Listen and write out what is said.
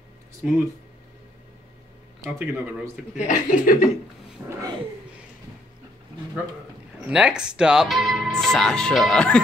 Smooth. I'll take another rose stick. Okay. Next up, Sasha.